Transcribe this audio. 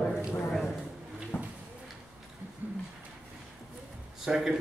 Second.